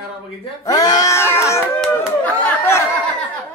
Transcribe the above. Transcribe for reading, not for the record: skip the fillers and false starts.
Ara pa gid yan. Ah!